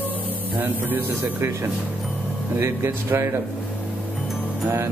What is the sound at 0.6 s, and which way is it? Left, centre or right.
Speech, right.